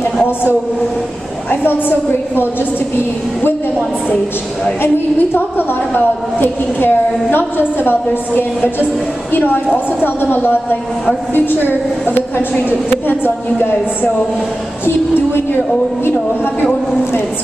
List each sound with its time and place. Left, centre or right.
1.5 s a woman's voice: left
4.8 s a woman's voice: left
10.0 s a woman's voice: left